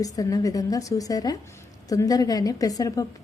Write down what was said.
చూపిస్తున్న విధంగా చూసారా, తొందరగానే పెసరపప్పు.